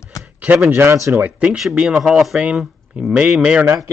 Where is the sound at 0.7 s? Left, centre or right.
Right.